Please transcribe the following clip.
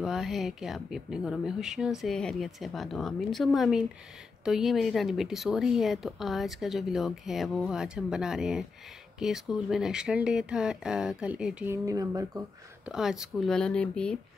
दुआ है कि आप भी अपने घरों में खुशियों से, खैरियत से आबाद हो, आमीन सुम्मा आमीन। तो ये मेरी रानी बेटी सो रही है। तो आज का जो व्लॉग है वो आज हम बना रहे हैं कि स्कूल में नेशनल डे था कल 18 नवंबर को। तो आज स्कूल वालों ने भी।